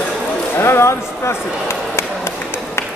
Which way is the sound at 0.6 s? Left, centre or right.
Left.